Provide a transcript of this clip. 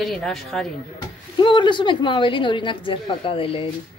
Աշխարհին։ Հիմա որ լսում ենք Մանվելին օրինակ ձերբակալել են։